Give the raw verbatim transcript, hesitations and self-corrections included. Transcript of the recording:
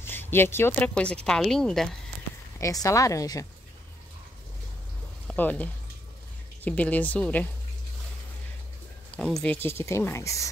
E aqui outra coisa que tá linda é essa laranja. Olha, que belezura. Vamos ver aqui que tem mais.